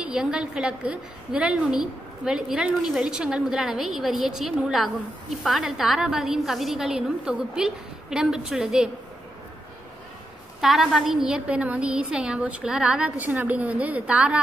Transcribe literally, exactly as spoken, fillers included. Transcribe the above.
எங்கள் கிழக்கு, விரல் நுனி வெளி விரல் நுனி வெளிச்சங்கள் முதலானவை இவர் இயற்றிய நூலாகும். இப்பாடல் தாராபாரதியின் கவிதைகள் எனும் தொகுப்பில் இடம்பெற்றுள்ளது. தாராபாரதியின் இயற்பெயர் நம்ம வந்து ஈஸியாக ஞாபகம் வச்சுக்கலாம். ராதாகிருஷ்ணன் அப்படிங்கிறது வந்து தாரா.